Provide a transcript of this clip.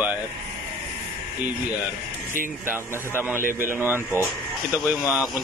Wire, EBR, ink tank, nasa tamang level lang naman po. Ito po yung mga